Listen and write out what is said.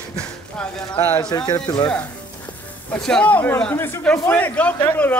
Ah, achei que era piloto. Ô, Thiago, mano, comecei eu fui legal, cara.